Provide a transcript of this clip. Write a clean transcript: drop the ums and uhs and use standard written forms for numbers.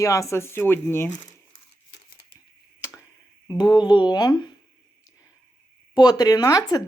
М'ясо сьогодні було по 13.